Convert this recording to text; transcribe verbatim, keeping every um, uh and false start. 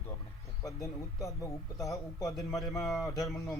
આપણે? ઉત્પાદન ઉત્પાદન ઉત્પાદન મારે એમાં અઢાર મણનો.